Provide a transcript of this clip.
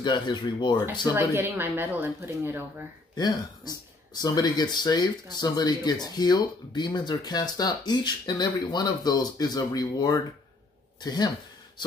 Got his reward. I feel like getting my medal and putting it over. Yeah. Somebody gets saved. Somebody gets healed. Demons are cast out. Each and every one of those is a reward to him. So